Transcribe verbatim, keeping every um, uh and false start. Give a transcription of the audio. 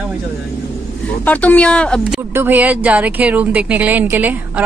और तुम यहाँ अब गुड्डू भैया जा रखे रूम देखने के लिए इनके लिए, और।